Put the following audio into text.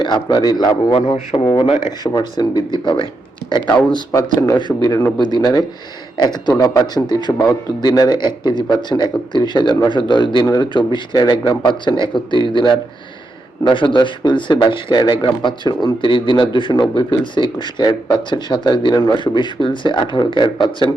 আপনার এই লাভবান হওয়ার সম্ভাবনা 100% বৃদ্ধি পাবে। 1 আউন্স পাচ্ছেন 992 দিনারে, 1 তোলা পাচ্ছেন 372 দিনারে, 1 কেজি পাচ্ছেন 31,910 দিনারে, 24 ক্যারেট 1 গ্রাম পাচ্ছেন 31 দিনার 910 ফিলসে, 22 ক্যারেট 1 গ্রাম পাচ্ছেন 29 দিনার 290 ফিলসে, 21 ক্যারেট পাচ্ছেন 27 দিনার 920 ফিলসে, 18 ক্যারেট পাচ্ছেন।